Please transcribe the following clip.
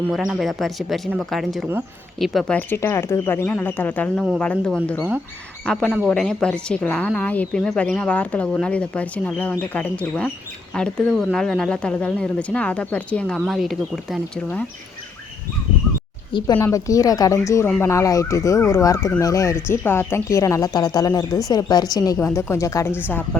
முறை நம்ம இதை பறித்து பறித்து நம்ம கடைஞ்சிருவோம். இப்போ பறிச்சுட்டா அடுத்தது பார்த்திங்கன்னா நல்லா தள தளன்னு வளர்ந்து வந்துடும். அப்போ நம்ம உடனே பறிச்சுக்கலாம். நான் எப்பயுமே பார்த்திங்கன்னா வாரத்தில் ஒரு நாள் இதை பறித்து நல்லா வந்து கடைஞ்சிருவேன். அடுத்தது ஒரு நாள் நல்லா தள தளன்னு இருந்துச்சுன்னா அதை பறித்து எங்கள் அம்மா வீட்டுக்கு கொடுத்து அனுப்பிச்சிருவேன். இப்போ நம்ம கீரை கடைஞ்சி ரொம்ப நாள் ஆகிட்டுது, ஒரு வாரத்துக்கு மேலே ஆகிடுச்சி. பார்த்தேன் கீரை நல்லா தள தளன்னு இருந்தது. சரி பறித்து இன்றைக்கி வந்து கொஞ்சம் கடைஞ்சி சாப்பிடலாம்.